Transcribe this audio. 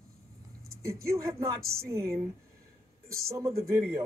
If you have not seen some of the video